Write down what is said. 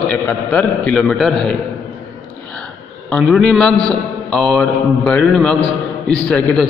71 kilometre है। अंदरूनी मग़ज़ और बैरूनी मग़ज़ इस तरह के दो।